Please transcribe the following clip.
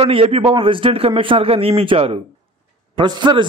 AP Bhavan resident కమిషనర్గా నియమించారు. ప్రస్తుత